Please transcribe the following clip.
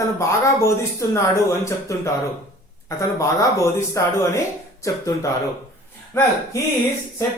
అతను బాగా బోధిస్తున్నాడు అని చెప్తుంటారు. అతను బాగా బోధిస్తాడు అని చెప్తుంటారు. Well, he is said.